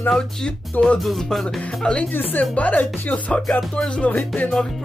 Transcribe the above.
De todos, mano. Além de ser baratinho, só R$14,99.